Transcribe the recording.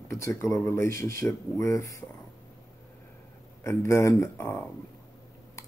Particular relationship with. And then